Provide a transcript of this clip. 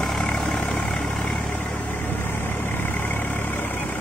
(no speech)